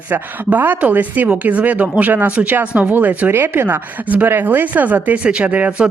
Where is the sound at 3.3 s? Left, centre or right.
Right.